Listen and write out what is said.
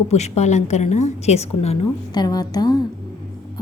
పుష్పాలంకరణ చేసుకున్నాను. తర్వాత.